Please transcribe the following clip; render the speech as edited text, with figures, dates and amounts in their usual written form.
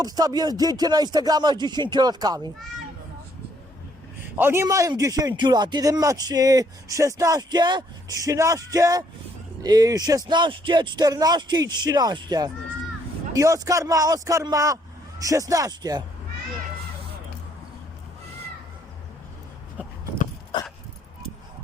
Wstawiłem zdjęcie na Instagrama z 10-latkami. Oni mają 10 lat. Jeden ma 3, 16, 13, 16, 14 i 13. I Oskar ma 16.